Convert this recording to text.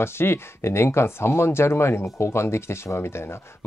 ますし、年間3万 JAL マイルにも交換できてしまうみたいな。